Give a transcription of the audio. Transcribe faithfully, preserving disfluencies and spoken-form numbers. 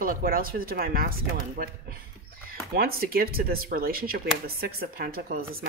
Look, what else for the Divine Masculine? What wants to give to this relationship? We have the Six of Pentacles. This